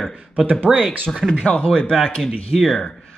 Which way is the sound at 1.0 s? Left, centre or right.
Centre.